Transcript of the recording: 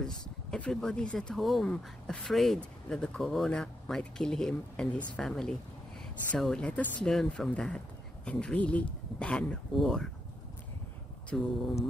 Everybody's at home, afraid that the corona might kill him and his family. So let us learn from that and really ban war. To